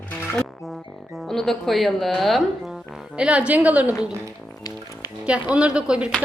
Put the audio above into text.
Onu da koyalım. Ela, cengalarını buldum. Gel onları da koy bir iki.